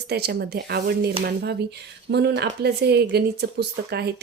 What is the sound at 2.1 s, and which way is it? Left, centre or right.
Speech, right.